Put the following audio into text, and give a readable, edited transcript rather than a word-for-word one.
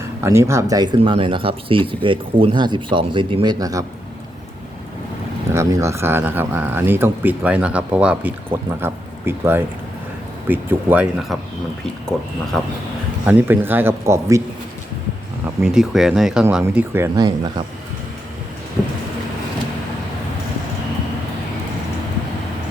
อันนี้ภาพใหญ่ขึ้นมาหน่อยนะครับ 41 คูณ 52 เซนติเมตรนะครับ นี่ราคานะครับอันนี้ต้องปิดไว้นะครับ เพราะว่าผิดกฎนะครับ ปิดไว้ ปิดจุกไว้นะครับ มันผิดกฎนะครับ อันนี้เป็นคล้ายกับกรอบวิทย์ นะครับ มีที่แขวนให้ข้างหลังมีที่แขวนให้นะครับ